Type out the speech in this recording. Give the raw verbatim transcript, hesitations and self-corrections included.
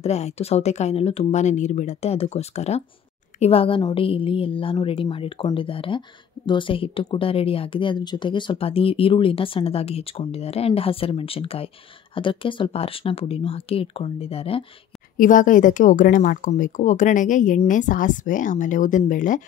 ಆಯಿತು. ಸೌತೆಕಾಯಿನಲ್ಲೂ ತುಂಬಾ ನೀರು ಬಿಡುತ್ತೆ, ಅದಕ್ಕೋಸ್ಕರ. ಇವಾಗ ನೋಡಿ ಇಲ್ಲಿ ಎಲ್ಲನೂ ರೆಡಿ ಮಾಡಿಟ್ಕೊಂಡಿದ್ದಾರೆ. ದೋಸೆ ಹಿಟ್ಟು ಕೂಡ ರೆಡಿ ಆಗಿದೆ. ಅದ್ರ ಜೊತೆಗೆ ಸ್ವಲ್ಪ ನೀ ಈರುಳ್ಳಿನ ಸಣ್ಣದಾಗಿ ಹೆಚ್ಕೊಂಡಿದ್ದಾರೆ ಆ್ಯಂಡ್ ಹಸಿರು ಮೆಣಸಿನ್ಕಾಯಿ, ಅದಕ್ಕೆ ಸ್ವಲ್ಪ ಅರಿಶಿನ ಪುಡಿನೂ ಹಾಕಿ ಇಟ್ಕೊಂಡಿದ್ದಾರೆ. ಇವಾಗ ಇದಕ್ಕೆ ಒಗ್ಗರಣೆ ಮಾಡ್ಕೊಬೇಕು. ಒಗ್ಗರಣೆಗೆ ಎಣ್ಣೆ, ಸಾಸಿವೆ, ಆಮೇಲೆ ಉದ್ದಿನಬೇಳೆ.